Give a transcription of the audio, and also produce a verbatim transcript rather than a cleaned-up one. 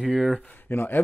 Here, you know,